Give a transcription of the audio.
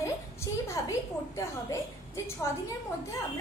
সেইভাবেই করতে হবে যে 6 দিনের মধ্যে আমরা।